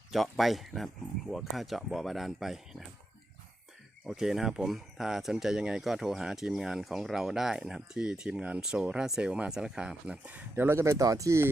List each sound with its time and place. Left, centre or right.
0.1 s speech: centre
4.0 s speech: centre
10.5 s speech: right
11.0 s speech: right